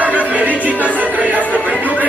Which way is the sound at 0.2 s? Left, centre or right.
Right.